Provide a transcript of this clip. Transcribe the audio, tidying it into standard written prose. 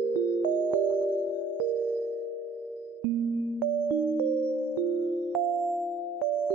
(no speech)